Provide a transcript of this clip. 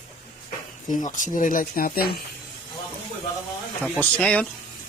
Ito yung auxiliary light natin. Tapos ngayon,